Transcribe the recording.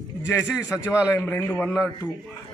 చేసి సచివాలయం 2 1 or 2.